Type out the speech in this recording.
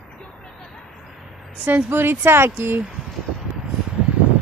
Σενσμπουριτσάκι.